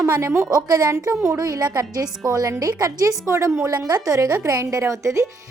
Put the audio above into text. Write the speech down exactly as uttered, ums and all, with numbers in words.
మనము ఒక దాంట్లో మూడు ఇలా కట్ చేసుకోవాలండి. కట్ చేసుకోవడం మూలంగా త్వరగా గ్రైండర్ అవుతుంది.